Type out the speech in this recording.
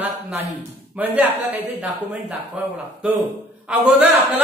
जात नाही. म्हणजे आपल्याला काहीतरी डॉक्युमेंट दाखवावं लागतं अगोदर आपल्याला.